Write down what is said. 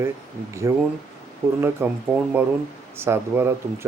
घेऊन पूर्ण कंपाऊंड मारून सातबारा तुमच्या.